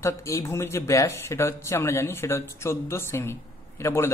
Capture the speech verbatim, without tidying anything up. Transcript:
অর্থাৎ এই ভূমির যে ব্যাস সেটা হচ্ছে আমরা জানি সেটা হচ্ছে চোদ্দ সেমি, এটা বলে।